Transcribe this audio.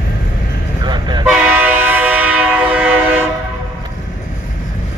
Got that.